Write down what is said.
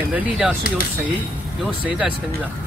的力量是由谁在撑着？